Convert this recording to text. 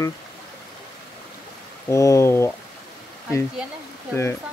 O Hay quienes que usan.